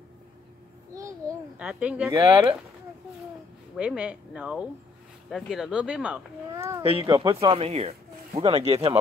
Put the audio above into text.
I think that's You got it? Wait a minute. No. Let's get a little bit more. No. Here you go. Put some in here. We're going to give him a